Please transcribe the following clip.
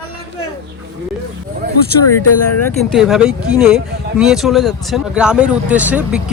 খুচরো রিটেলাররা কিন্তু এভাবেই কিনে নিয়ে চলে যাচ্ছেন গ্রামের উদ্দেশ্যে বিক্রি।